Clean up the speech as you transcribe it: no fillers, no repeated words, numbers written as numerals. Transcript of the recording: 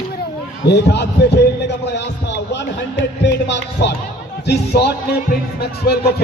एक हाथ से खेलने का प्रयास था, 100 ट्रेडमार्क शॉट, जिस शॉट ने प्रिंस मैक्सवेल को।